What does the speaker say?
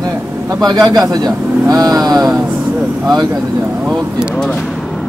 Tak apa, agak-agak saja. Ha, agak saja. Okey, alright.